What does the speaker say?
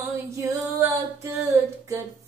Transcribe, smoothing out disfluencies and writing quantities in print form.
You are good, good.